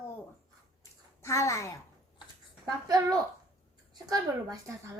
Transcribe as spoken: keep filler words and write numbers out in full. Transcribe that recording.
달아요. 맛별로 색깔별로 맛이 다 달라.